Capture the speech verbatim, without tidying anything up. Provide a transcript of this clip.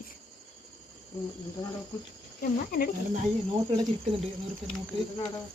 നായി നോട്ടുകളെ ചിരിക്കുന്നുണ്ട്, നൂറ് രൂപ നോട്ട്.